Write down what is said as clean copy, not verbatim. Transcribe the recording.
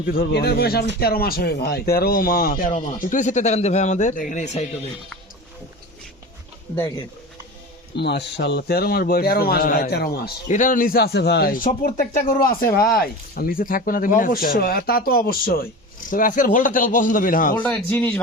কি ধরবো? এটার বয়স আপনি 13 মাস হবে ভাই। 13 মাস। 13 মাস। একটু সেটা দেখান দে ভাই আমাদের। দেখেন এই সাইডে দেখেন। মাশাআল্লাহ, 13 মাস বয়স। 13 মাস ভাই, 13 মাস। এটারও নিচে আছে ভাই। সব প্রত্যেকটা গরু আছে ভাই। আর নিচে থাকবে না তো? অবশ্যই, তা তো অবশ্যই। তবে আজকের ভোলটা তেল পছন্দ হবে না। ভোল্টার জিনিস।